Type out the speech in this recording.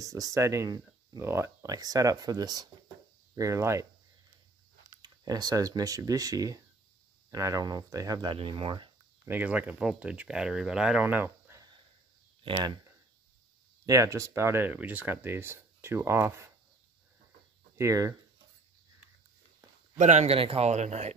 It's the setting, like setup for this rear light. And it says Mitsubishi, and I don't know if they have that anymore. I think it's like a voltage battery, but I don't know. And yeah, just about it. We just got these two off here. But I'm going to call it a night.